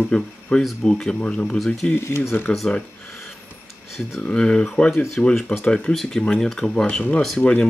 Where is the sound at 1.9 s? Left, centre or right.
Left.